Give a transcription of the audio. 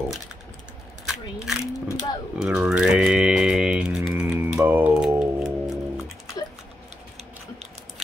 Rainbow. Rainbow.